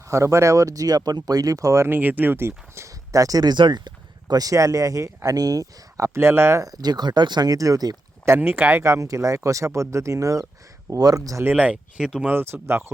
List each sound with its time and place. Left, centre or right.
0.1 s speech: right
1.9 s speech: right
2.9 s speech: right
6.1 s speech: right
6.6 s speech: right
8.4 s speech: right
8.8 s speech: right
10.9 s speech: right
11.4 s speech: centre
12.2 s speech: right